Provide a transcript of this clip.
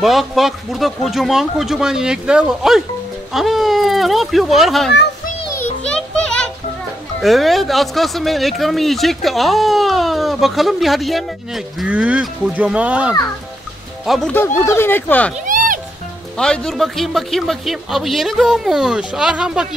Bak bak, burada kocaman kocaman inekler var. Ay! Ana ne yapıyor bu Arhan? Yiyecekti ekranı. Evet, az kalsın benim ekranımı yiyecekti. Aa, bakalım bir, hadi yeme. İnek büyük, kocaman. Aa, burada da inek var. İnek. Ay dur bakayım bakayım bakayım. Aa, bu yeni doğmuş. Arhan bak.